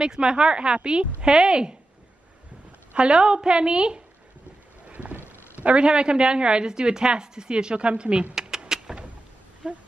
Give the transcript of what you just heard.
Makes my heart happy. Hey. Hello, Penny. Every time I come down here, I just do a test to see if she'll come to me.